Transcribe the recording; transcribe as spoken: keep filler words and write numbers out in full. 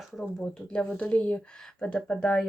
Роботу. Для водоліїв випадає.